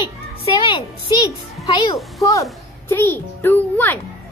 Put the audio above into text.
7, 6, 5, 4, 3, 2, 1.